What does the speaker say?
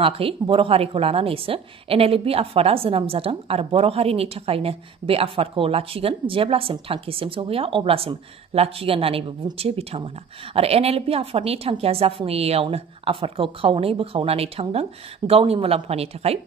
बर' हारिखौ लानानैसो NLFB आफादा जोनोम जादों आरो बर' हारिनि थाखायनो बे आफादखौ लाखिगोन, जेब्लासिम थांखिसिम सौहैया अब्लासिम लाखिगोन होननानैबो बुंथियो बिथांमोना। आरो NLFB आफादनि थांखिया जाफुङैयावनो आफादखौ खावनै बोखावनानै थांदों गावनि मुलाम्फानि थाखाय।